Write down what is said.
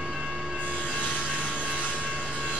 (no speech)